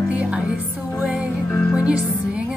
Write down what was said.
The ice away when you sing.